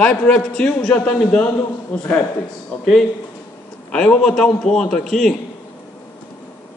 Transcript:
Type reptile já está me dando os répteis, ok? Aí eu vou botar um ponto aqui.